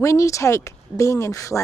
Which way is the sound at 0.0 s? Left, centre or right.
Left.